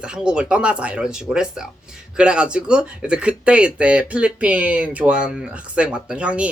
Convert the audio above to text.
한국을 떠나자 이런 식으로 했어요. 그래가지고 이제 그때 이제 필리핀 교환 학생 왔던 형이.